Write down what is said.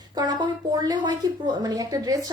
কারণ আপু আমি পরলে হয় কি, মানে একটা ড্রেস।